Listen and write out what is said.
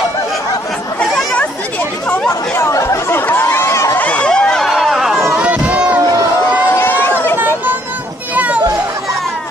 他刚刚10点就偷放掉了。掉了。